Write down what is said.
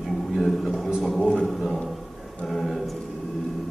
Dziękuję, która podniosła głowę, która